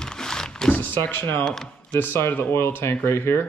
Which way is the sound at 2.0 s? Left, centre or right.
Left.